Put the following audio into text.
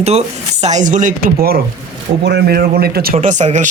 কিন্তু সাইজগুলো একটু বড়, উপরের মিররগুলো একটু ছোট, সার্কেল।